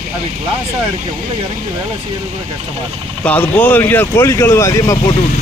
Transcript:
அது கிளாஸாக இருக்குது, உள்ளே இறங்கி வேலை செய்யறது கூட கஷ்டமாக இருக்குது. இப்போ அது போக இங்கே கோழி கழுவு அதிகமாக போட்டு.